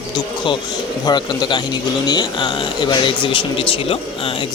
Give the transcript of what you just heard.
দুঃখ ভরাক্রান্ত কাহিনীগুলো নিয়ে এবার এক্সিবিশনটি ছিল।